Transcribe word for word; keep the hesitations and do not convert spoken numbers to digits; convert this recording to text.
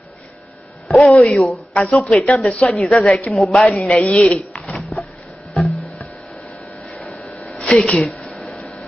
Oyo azoprétendre soi-disant azalaki mobali na ye, c'est que.